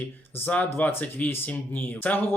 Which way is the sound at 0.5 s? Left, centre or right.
Left.